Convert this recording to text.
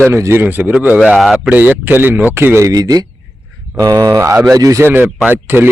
જીરું છે, બરાબર. હવે આપણે એક થેલી નોખી વાવી હતી. આ બાજુ છે ને 5 થેલી.